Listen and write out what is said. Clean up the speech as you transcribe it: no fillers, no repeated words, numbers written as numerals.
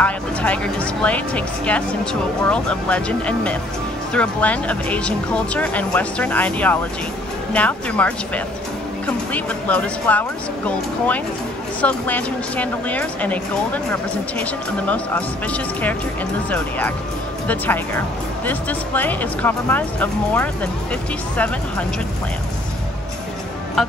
Eye of the Tiger display takes guests into a world of legend and myth through a blend of Asian culture and Western ideology, now through March 5th. Complete with lotus flowers, gold coins, silk lantern chandeliers, and a golden representation of the most auspicious character in the zodiac, the tiger. This display is comprised of more than 5,700 plants. A